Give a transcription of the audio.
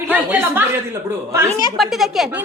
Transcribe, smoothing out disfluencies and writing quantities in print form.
ವಯಸ್ಸಿಗೆ ಮರ್ಯಾದಿಲ್ಲ ಬಿಡು. ನೀನ್ ಯಾಕೆ ಬಟ್ಟಿದಕ್ಕೆ?